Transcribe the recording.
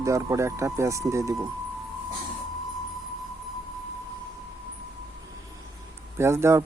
দেওয়ার পরে একটা পেঁয়াজ দিয়ে দিব। পেঁয়াজ দেওয়ার।